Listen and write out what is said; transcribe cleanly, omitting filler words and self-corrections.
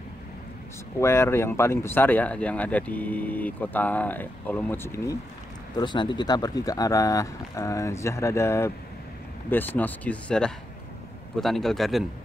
Square yang paling besar ya yang ada di kota Olomouc ini. Terus nanti kita pergi ke arah Zahrada Besnoski Zarah Botanical Garden.